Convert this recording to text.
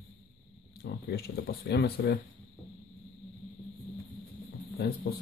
O, tu jeszcze dopasujemy sobie w ten sposób.